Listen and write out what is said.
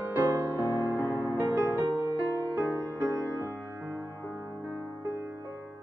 (no speech)